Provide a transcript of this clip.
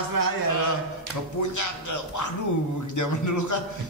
Nah, ya. Ke puncak, waduh, zaman dulu kan.